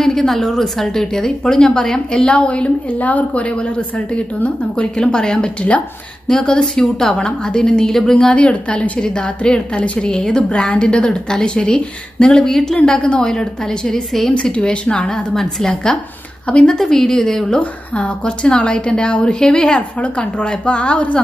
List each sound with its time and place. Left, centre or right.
0.0 s a sound: centre
0.3 s a woman's voice: centre
2.2 s a woman's voice: left
3.9 s a woman's voice: left
4.7 s a woman's voice: left
8.4 s a woman's voice: left; by 12.7 s centre
12.8 s a woman's voice: left
14.3 s a woman's voice: left; by 17.6 s centre
17.6 s a woman's voice: left; by 19.8 s centre
20.0 s a woman's voice: left